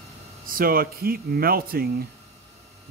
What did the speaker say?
So I keep melting.